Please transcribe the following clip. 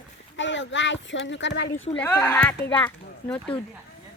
Hello guys, স্বর্ণকার বাড়ি চুল আছে মাঠ, এটা নতুন।